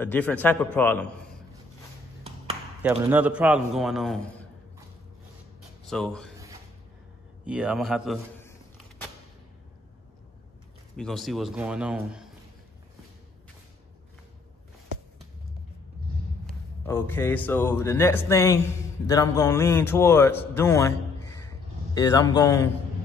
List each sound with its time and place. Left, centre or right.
0.0 s a man's voice: centre
2.8 s a man's voice: centre
5.9 s speech: centre
7.4 s a man's voice: centre
11.0 s a man's voice: centre
16.8 s speech: centre
21.9 s speech: centre